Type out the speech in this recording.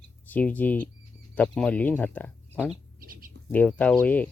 શિવજી તપમાં લીન હતા, પણ દેવતાઓએ.